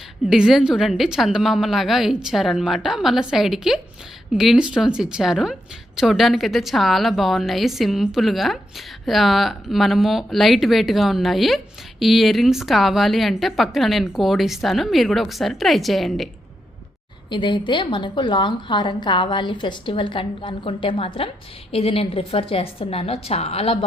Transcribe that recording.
Design చూడండి, చందమామలాగా ఇచ్చారనమాట. మళ్ళీ సైడ్కి గ్రీన్ స్టోన్స్ ఇచ్చారు. చూడడానికైతే చాలా బాగున్నాయి. సింపుల్గా మనము లైట్ వెయిట్గా ఉన్నాయి. ఈ ఇయర్ రింగ్స్ కావాలి అంటే పక్కన నేను కోడ్ ఇస్తాను, మీరు కూడా ఒకసారి ట్రై చేయండి. ఇదైతే మనకు లాంగ్ హారం కావాలి ఫెస్టివల్ అనుకుంటే మాత్రం ఇది నేను రిఫర్ చేస్తున్నాను. చాలా.